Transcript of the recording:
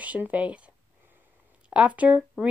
Christian faith. After